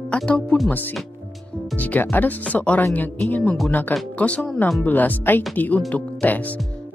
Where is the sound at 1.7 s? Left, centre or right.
Left.